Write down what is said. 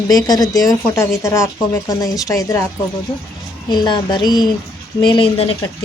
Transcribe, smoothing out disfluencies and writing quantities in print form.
ಬೇಕಾದ್ರೆ ದೇವ್ರ ಫೋಟೋಗೆ ಈ ಥರ ಹಾಕ್ಕೋಬೇಕು ಅನ್ನೋ ಇಷ್ಟ ಇದ್ದರೆ ಹಾಕ್ಕೋಬೋದು, ಇಲ್ಲ ಬರೀ ಮೇಲೆಯಿಂದಲೇ ಕಟ್ತೀನಿ.